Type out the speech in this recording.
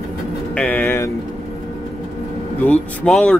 And the smaller